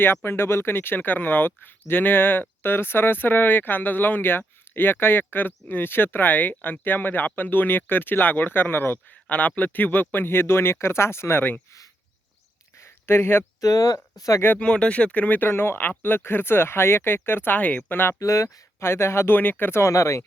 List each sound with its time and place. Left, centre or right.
0.0 s speech: left
9.2 s speech: left
12.8 s a sound: left
13.6 s speech: left
14.6 s speech: centre; by 18.1 s left
18.2 s speech: left
18.8 s speech: left
19.4 s speech: left
19.8 s speech: left